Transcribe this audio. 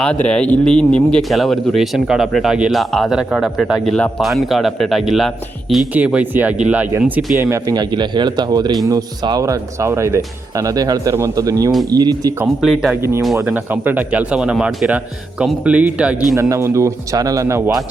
ಆದರೆ ಇಲ್ಲಿ ನಿಮಗೆ ಕೆಲವರದ್ದು ration card update ಆಗಿಲ್ಲ, ಆಧಾರ್ ಕಾರ್ಡ್ ಅಪ್ಡೇಟ್ ಆಗಿಲ್ಲ, PAN card update ಆಗಿಲ್ಲ, eKYC ಆಗಿಲ್ಲ, NCPI mapping ಆಗಿಲ್ಲ. ಹೇಳ್ತಾ ಹೋದರೆ ಇನ್ನೂ ಸಾವಿರ ಸಾವಿರ ಇದೆ. ನಾನು ಅದೇ ಹೇಳ್ತಾ ಇರುವಂಥದ್ದು, ನೀವು ಈ ರೀತಿ ಕಂಪ್ಲೀಟಾಗಿ ನೀವು ಅದನ್ನು ಕಂಪ್ಲೀಟಾಗಿ ಕೆಲಸವನ್ನು ಮಾಡ್ತೀರಾ, ಕಂಪ್ಲೀಟಾಗಿ ನನ್ನ ಒಂದು ಚಾನಲನ್ನು ವಾಚ್.